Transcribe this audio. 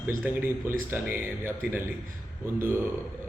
Belthangady police ಠಾಣೆ ವ್ಯಾಪ್ತಿನಲ್ಲಿ ಒಂದು.